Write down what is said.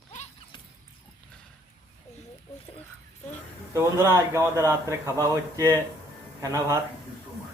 তো বন্ধুরা, আজকে আমাদের রাত্রে খাওয়া হচ্ছে ফেনা ভাত।